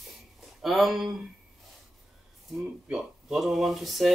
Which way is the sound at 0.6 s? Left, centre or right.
Centre.